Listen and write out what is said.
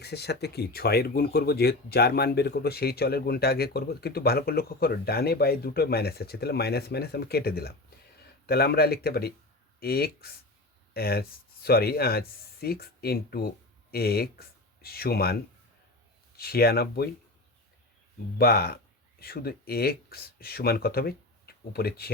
এক্সের সাথে কি ছয়ের গুণ করব, যেহেতু যার মান বের করবো সেই চলের গুণটা আগে করব। কিন্তু ভালো করে লক্ষ্য করো, ডানে বাঁয়ে দুটো মাইনাস আছে, তাহলে মাইনাস মাইনাস আমি কেটে দিলাম। তাহলে আমরা লিখতে পারি x, sorry, 6 into x সমান 96, বা শুধু এক্স সমান কত হবে? উপরে।